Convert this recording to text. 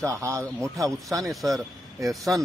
हा मोठा उत्साहाने सण.